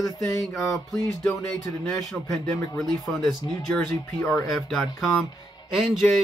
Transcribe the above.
Other thing, please donate to the National Pandemic Relief Fund. That's newjerseyprf.com. NJ.